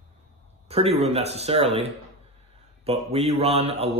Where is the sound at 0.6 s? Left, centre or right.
Centre.